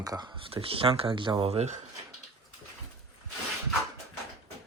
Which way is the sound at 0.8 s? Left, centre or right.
Right.